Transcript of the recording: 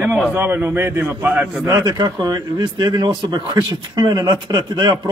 Nemamo dovoljno u medijima, pa eto da. Znate kako, vi ste jedina osoba koja ćete mene naterati da ja.